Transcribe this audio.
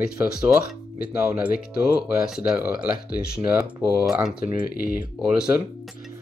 Mitt første år. Mitt navn er Viktor, og jeg studerer elektroingeniør på NTNU i Ålesund.